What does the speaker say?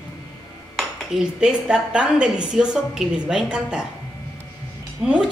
El té está tan delicioso que les va a encantar.